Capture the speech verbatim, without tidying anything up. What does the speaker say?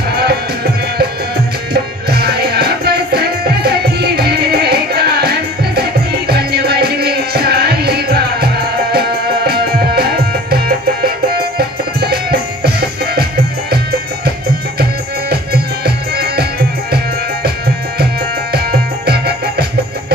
आया बसंत सखी विरह का अंत सखी, वन वन में छाई बहार।